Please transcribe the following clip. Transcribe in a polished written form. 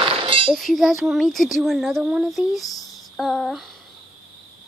If you guys want me to do another one of these,